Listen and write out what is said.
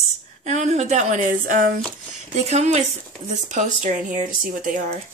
I don't know what that one is. They come with this poster in here to see what they are.